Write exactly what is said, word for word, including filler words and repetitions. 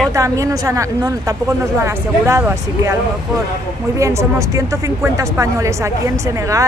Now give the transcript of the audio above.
También nos han, no, tampoco nos lo han asegurado, así que a lo mejor, muy bien, somos ciento cincuenta españoles aquí en Senegal.